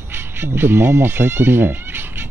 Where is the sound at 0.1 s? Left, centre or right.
Right.